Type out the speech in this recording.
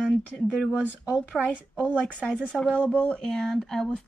And there was all like sizes available, and I was